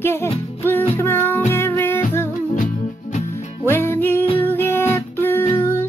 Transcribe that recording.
Get blue, come on, get rhythm. When you get blue.